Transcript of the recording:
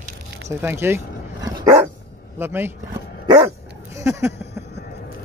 Say thank you. Love me.